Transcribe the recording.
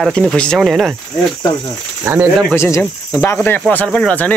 तिमी खुसी छौ नि होइन? एकदम सर, हामी एकदम खुसी छौँ। बाको त यहाँ पसल पनि रहेछ नि।